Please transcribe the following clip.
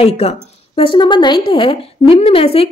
का। Question number 9 है, निम्न में से